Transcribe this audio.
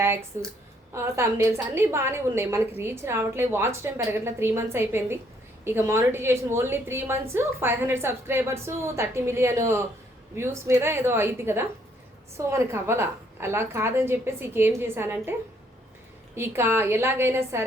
Tags, thumbnails అన్నీ బాగానే ఉన్నాయి. మనకి రీచ్ రావట్లేదు, వాచ్ టైం పెరగట్లేదు. 3 మంత్స్ అయిపోయింది. ఇక monetization only 3 months, 500 subscribers, 30 million views మీద ఏదో అయింది కదా. సో మనకి అవ్వాలా, అలా కాదని చెప్పేసి ఇక ఏం చేశానంటే ఇక ఎలాగైనా సరే.